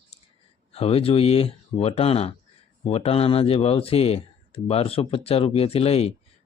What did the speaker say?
હવે જોઈએ વટાણા. વટાણાના જે ભાવ છે તે 1250 રૂપિયાથી લઈ